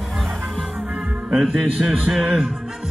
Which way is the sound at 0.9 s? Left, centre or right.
Right.